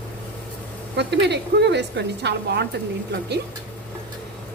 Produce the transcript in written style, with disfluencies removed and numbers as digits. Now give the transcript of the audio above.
కొత్తిమీర ఎక్కువగా వేసుకోండి, చాలా బాగుంటుంది దీంట్లోకి.